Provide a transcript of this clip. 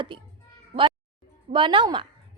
હતી. બનાવમાં.